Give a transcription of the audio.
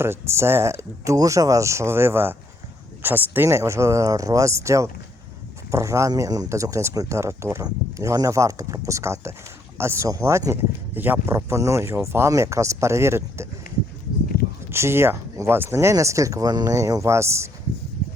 Це дуже важлива частина і важливий розділ в програмі НМТ з української літератури. Його не варто пропускати. А сьогодні я пропоную вам якраз перевірити, чи є у вас знання і наскільки вони у вас.